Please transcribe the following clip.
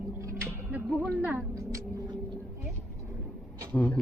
Nagbuhol na.